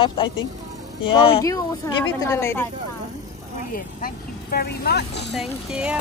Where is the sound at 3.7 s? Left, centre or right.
Left.